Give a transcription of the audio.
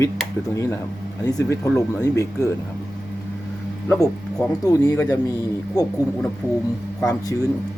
วิตช์อยู่ตรงนี้นะครับ อันนี้สวิตช์พัดลมอันนี้เบรกเกอร์นะครับ ระบบของตู้นี้ก็จะมีควบคุมอุณหภูมิความชื้น